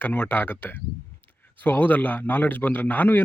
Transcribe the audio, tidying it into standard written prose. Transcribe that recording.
Convert ಆಗುತ್ತೆ. So ಹೌದಲ್ಲ, knowledge ಬಂದರೆ ನಾನು.